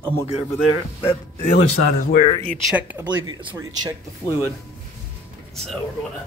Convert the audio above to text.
I'm gonna go over there. The other side is where you check, I believe it's where you check the fluid. So we're gonna